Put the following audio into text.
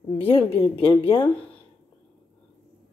Bien, bien, bien, bien.